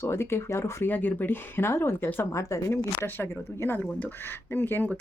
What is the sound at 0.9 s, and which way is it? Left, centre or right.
Speech, left.